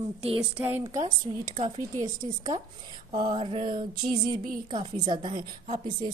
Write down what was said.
Test है इनका, sweet काफ़ी टेस्ट इसका और चीज़ी भी काफ़ी ज़्यादा है। आप इसे